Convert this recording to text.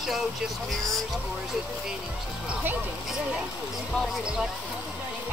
Show just mirrors, or is it paintings as well? Paintings, yeah. It's called Reflections.